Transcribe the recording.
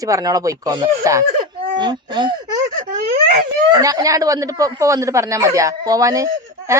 പറഞ്ഞോളെ പോയിക്കോന്ന് ട്ടാ. ഞാൻ വന്നിട്ട് ഇപ്പൊ വന്നിട്ട് പറഞ്ഞാ മതിയാ പോവാന്?